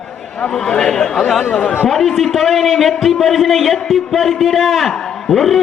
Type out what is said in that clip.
பரிசு தொகையினை வெற்றி பரிசினை எட்டி பறித்திட ஒரு.